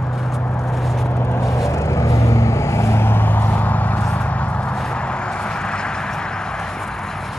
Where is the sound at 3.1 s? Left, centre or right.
Left; by 5.9 s centre.